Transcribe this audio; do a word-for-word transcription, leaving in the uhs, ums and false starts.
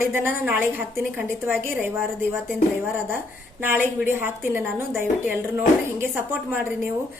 ಇದನ್ನ ನಾನು ನಾಳೆಗೆ ಹಾಕ್ತೀನಿ ಖಂಡಿತವಾಗಿ. ರವಿವಾರದ, ಇವತ್ತಿನ ರವಿವಾರ ಅದ, ನಾಳೆಗೆ ವಿಡಿಯೋ ಹಾಕ್ತೀನಿ ನಾನು. ದಯವಿಟ್ಟು ಎಲ್ಲರೂ ನೋಡ್ರಿ, ಹಿಂಗೆ ಸಪೋರ್ಟ್ ಮಾಡ್ರಿ ನೀವು.